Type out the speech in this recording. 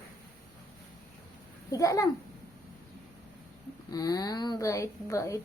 Higa lang. Ah, bait-bait.